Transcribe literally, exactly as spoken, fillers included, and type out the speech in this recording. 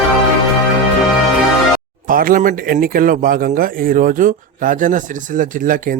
Parliament ఎన్నికల్లో భాగంగా ఈరోజు రాజన్న సిరిసిల్ల జిల్లా కేంద్రం.